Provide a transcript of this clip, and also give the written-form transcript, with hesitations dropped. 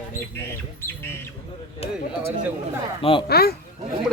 No.